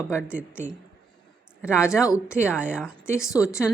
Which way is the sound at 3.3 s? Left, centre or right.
Centre.